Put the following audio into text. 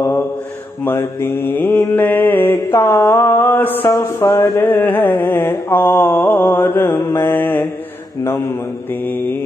मदीने का सफ़र है और मैं नमदी।